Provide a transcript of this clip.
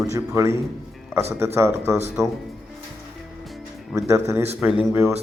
फळी असा त्याचा अर्थ असतो. विद्यार्थ्यांनी स्पेलिंग व्यवस्थित.